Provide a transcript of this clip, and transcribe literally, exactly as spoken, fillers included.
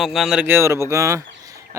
உட்காந்துருக்கு, ஒரு பக்கம்.